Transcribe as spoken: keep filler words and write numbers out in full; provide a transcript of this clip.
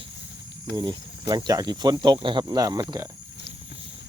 นี่นี่หลังจากที่ฝนตกนะครับน้ำมันก็